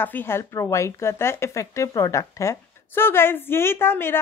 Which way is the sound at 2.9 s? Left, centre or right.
Left.